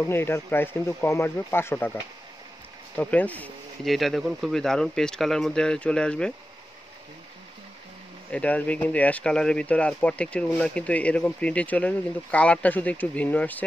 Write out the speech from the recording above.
এটার প্রাইস কিন্তু কম আসবে 500 টাকা। তো ফ্রেন্ডস, এই যে এটা দেখুন, খুবই দারুণ পেস্ট কালার মধ্যে চলে আসবে। এটা আসবে কিন্তু অ্যাশ কালারের ভিতরে। আর প্রত্যেকটির ওড়না কিন্তু এরকম প্রিন্টে চলে আসবে, কিন্তু কালারটা শুধু একটু ভিন্ন আসছে।